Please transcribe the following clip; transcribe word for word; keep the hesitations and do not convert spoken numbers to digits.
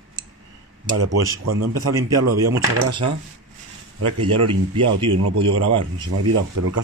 Vale, pues cuando empecé a limpiarlo había mucha grasa. Ahora que ya lo he limpiado, tío, y no lo he podido grabar, no se me ha olvidado. Pero el caso